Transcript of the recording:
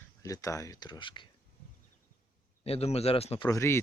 Літають трошки. Я думаю, зараз воно прогріється.